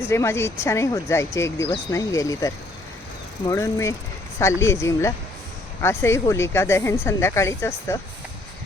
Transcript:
Day माझी इच्छा नाही होत जायची, एक दिवस नाही गेली तर, म्हणून मी चालली आहे जिमला. असंही होलिका दहन संध्याकाळीच असतं.